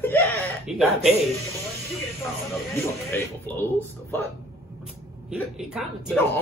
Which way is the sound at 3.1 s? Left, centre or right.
Centre.